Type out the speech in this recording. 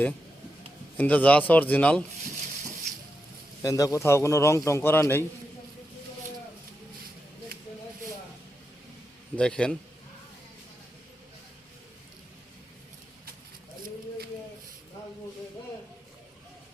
কিন্তু যা আছে অরিজিনাল, কিন্তু কোথাও কোনো রং টং করা নেই। দেখেন।